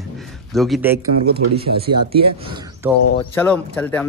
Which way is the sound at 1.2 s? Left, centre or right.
Right.